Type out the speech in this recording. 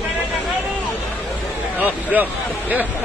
Yok.